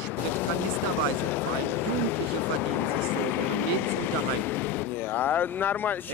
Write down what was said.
Spricht kanisterweise, vor allem Jugendliche verdienen sich so den Lebensunterhalt.